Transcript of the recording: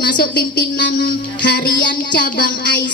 Masuk pimpinan harian cabang.